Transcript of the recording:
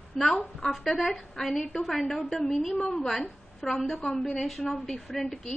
Now after that I need to find out the minimum one from the combination of different key.